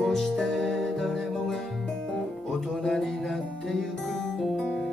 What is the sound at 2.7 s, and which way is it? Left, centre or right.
Music, centre.